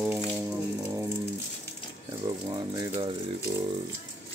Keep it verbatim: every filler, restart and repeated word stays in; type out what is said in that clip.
ओम ओम ओम। भगवान मेरी दादी को।